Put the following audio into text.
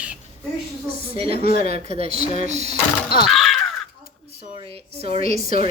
Selamlar arkadaşlar. Ah. Sorry, sorry, sorry.